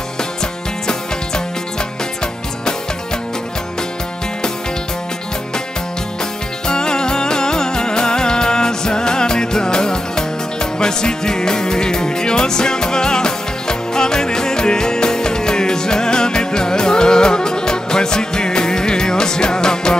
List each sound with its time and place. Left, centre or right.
0.2 s music: centre
6.7 s music: centre